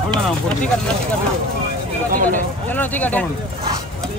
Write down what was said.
அவ்வளோ நான் போட்டு.